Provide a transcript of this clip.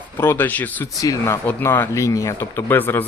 В продажі суцільна одна лінія, тобто без